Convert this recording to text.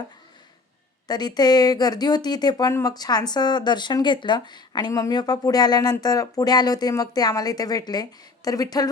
तर इथे गर्दी होती इथे पण, मग छानसं दर्शन घेतलं आणि मम्मी पप्पा पुढे आल्यानंतर पुढे आले होते, मग ते आम्हाला इथे भेटले. तर विठ्ठल.